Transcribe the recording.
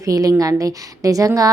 Feeling అండి నిజంగా.